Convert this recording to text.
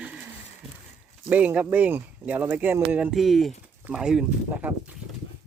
เบ้งครับเบ้ง เดี๋ยวเราไปแก้มือกันที่หมายอื่นนะครับ